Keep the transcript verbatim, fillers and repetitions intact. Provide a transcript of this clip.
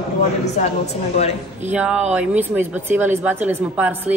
Provodili zajedno u Crnoj Gori? Jao, i mi smo izbacivali, izbacili smo par slika.